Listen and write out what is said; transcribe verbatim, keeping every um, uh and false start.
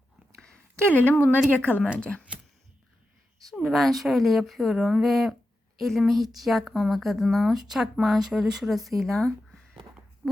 Gelelim bunları yakalım önce. Şimdi ben şöyle yapıyorum ve elimi hiç yakmamak adına şu çakmağın şöyle şurasıyla.